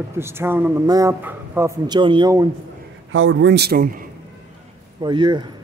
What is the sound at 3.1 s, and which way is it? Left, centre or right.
Speech, right.